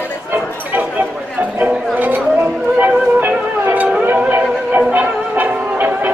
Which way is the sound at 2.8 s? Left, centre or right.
Right.